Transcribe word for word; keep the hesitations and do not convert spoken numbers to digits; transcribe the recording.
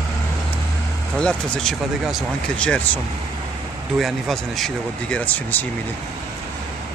Tra l'altro, se ci fate caso, anche Gerson due anni fa se ne è uscito con dichiarazioni simili.